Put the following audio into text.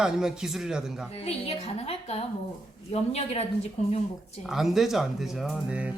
아니면 기술이라든가. 근데 이게 가능할까요? 뭐 염력이라든지 공룡복제. 안 되죠, 안 되죠. 네.